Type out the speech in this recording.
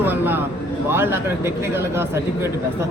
వలన వాళ్ళు అక్కడ టెక్నికల్గా సర్టిఫికేట్ బెస్తా.